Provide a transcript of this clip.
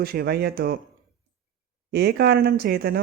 శివయ్యతో, ఏ కారణం చేతనో.